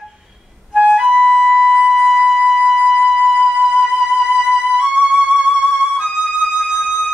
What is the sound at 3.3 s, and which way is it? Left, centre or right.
Music, centre.